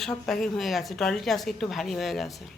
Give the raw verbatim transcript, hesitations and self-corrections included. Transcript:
সব প্যাকিং হয়ে গেছে। ট্রলিটা আজকে একটু ভারী হয়ে গেছে।